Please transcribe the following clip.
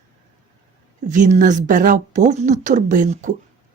Він назбирав повну торбинку.